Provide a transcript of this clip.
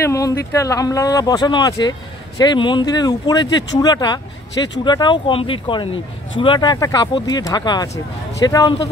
মন্দিরটা রামলালা বসানো আছে, সেই মন্দিরের উপরের যে চূড়াটা, সেই চূড়াটাও কমপ্লিট করেনি। চূড়াটা একটা কাপড় দিয়ে ঢাকা আছে, সেটা অন্তত।